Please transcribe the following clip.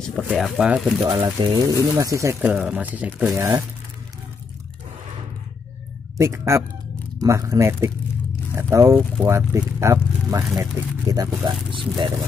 Seperti apa bentuk alatnya? Ini masih segel ya. Pick up magnetic atau quad pick up magnetic. Kita buka. Bismillahirrahmanirrahim.